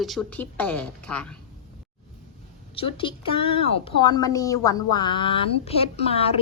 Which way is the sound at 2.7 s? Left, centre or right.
Centre.